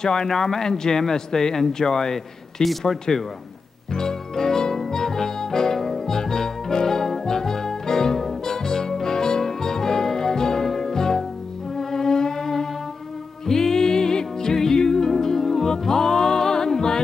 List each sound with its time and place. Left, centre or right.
0.0 s speech: left
3.9 s music: centre